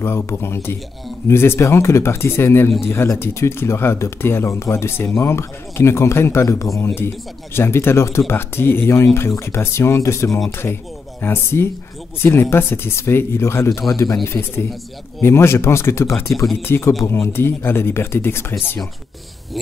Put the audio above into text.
Loi au Burundi. Nous espérons que le parti CNL nous dira l'attitude qu'il aura adoptée à l'endroit de ses membres qui ne comprennent pas le Burundi. J'invite alors tout parti ayant une préoccupation de se montrer. Ainsi, s'il n'est pas satisfait, il aura le droit de manifester. Mais moi, je pense que tout parti politique au Burundi a la liberté d'expression.